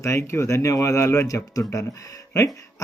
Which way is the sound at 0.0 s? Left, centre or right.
Left.